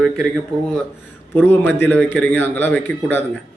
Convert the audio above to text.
வைக்கிறீங்க, புருவ மத்தியில் வைக்கிறீங்க, அங்கெல்லாம் வைக்கக்கூடாதுங்க.